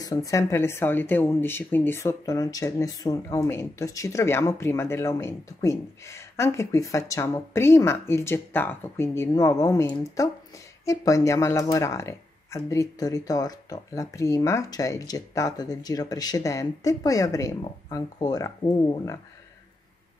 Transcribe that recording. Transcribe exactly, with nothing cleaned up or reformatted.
Sono sempre le solite undici, quindi sotto non c'è nessun aumento, ci troviamo prima dell'aumento. Quindi anche qui facciamo prima il gettato, quindi il nuovo aumento, e poi andiamo a lavorare a dritto ritorto la prima, cioè il gettato del giro precedente, poi avremo ancora una,